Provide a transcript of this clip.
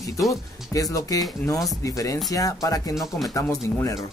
Longitud, que es lo que nos diferencia para que no cometamos ningún error.